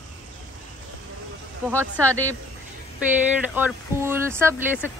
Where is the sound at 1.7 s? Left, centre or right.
Centre.